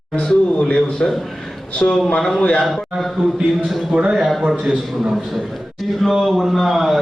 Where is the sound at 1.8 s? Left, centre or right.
Left.